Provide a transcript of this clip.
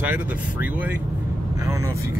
Side of the freeway, I don't know if you